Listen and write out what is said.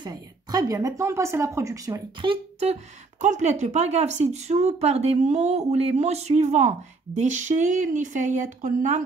Très bien, maintenant on passe à la production écrite. Complète le paragraphe ci-dessous par des mots ou les mots suivants. Déchets, نفايات قلنا.